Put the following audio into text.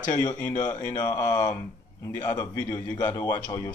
Tell you in the other video, you got to watch how you